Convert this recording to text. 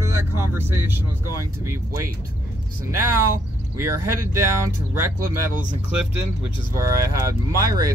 That conversation was going to be weight. So now we are headed down to Recla Metals in Clifton, which is where I had my race.